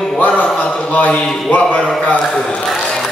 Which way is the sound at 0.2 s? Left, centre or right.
Left.